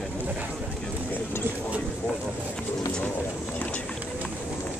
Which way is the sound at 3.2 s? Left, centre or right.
Left.